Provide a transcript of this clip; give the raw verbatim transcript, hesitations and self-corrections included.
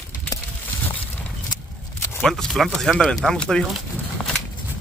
¿Cuántas plantas se anda aventando usted, viejo?